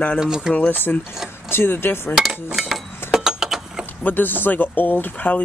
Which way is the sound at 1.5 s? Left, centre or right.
Left.